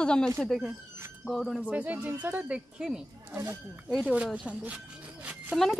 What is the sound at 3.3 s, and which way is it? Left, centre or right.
Speech, right.